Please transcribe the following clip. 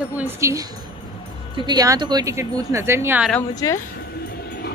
सकूँ इसकी, क्योंकि यहाँ तो कोई टिकट बूथ नज़र नहीं आ रहा मुझे।